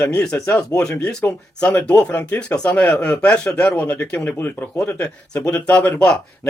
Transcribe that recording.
Місяця з Божим військом саме до Франківська, саме перше дерево, над яким вони будуть проходити, це буде та верба, на